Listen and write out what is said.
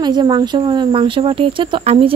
এই যে মাংস মাংস পাঠিয়েছে, তো আমি যে।